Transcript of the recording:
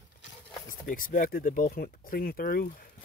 As to be expected, they both went clean through.